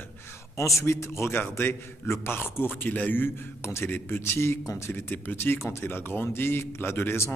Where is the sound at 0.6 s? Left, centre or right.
Left.